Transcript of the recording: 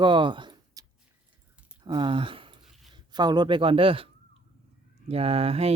ก็ เฝ้ารถไปก่อนเด้อ อย่าให้